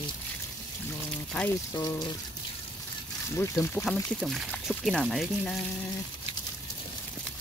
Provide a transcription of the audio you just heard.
뭐 바위속 물 듬뿍 한번 치죠. 뭐. 춥기나 말기나.